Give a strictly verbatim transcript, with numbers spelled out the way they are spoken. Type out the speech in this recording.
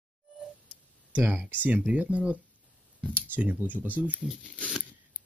Так, всем привет, народ. Сегодня получил посылочку.